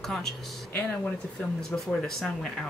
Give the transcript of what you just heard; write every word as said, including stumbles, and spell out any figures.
Conscious. And I wanted to film this before the sun went out.